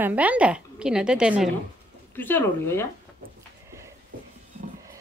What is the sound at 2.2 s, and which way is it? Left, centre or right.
Speech, centre.